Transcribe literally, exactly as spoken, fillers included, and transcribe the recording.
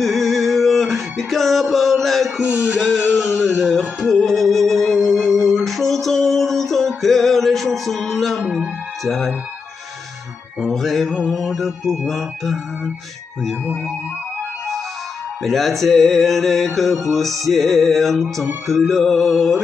Et qu'importe la couleur de leur peau, chantons dans ton cœur les chansons de la montagne, en rêvant de pouvoir peindre du vent. Mais la terre n'est que poussière tant que l'homme.